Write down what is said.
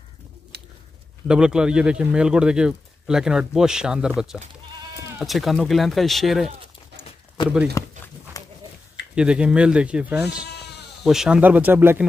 Double colour, ये देखिए mail गोट देखिए black and white, बहुत शानदार बच्चा, अच्छे कानों की लेंथ का ये शेर है बर्बरी। ये देखिए मेल देखिए फ्रेंड्स, बहुत शानदार बच्चा, ब्लैक एंड।